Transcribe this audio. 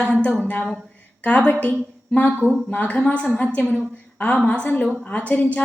ఉన్నాము. కాబట్టి మాకు మాఘమాస మహత్యమును ఆ మాసంలో ఆచరించాల్సిన.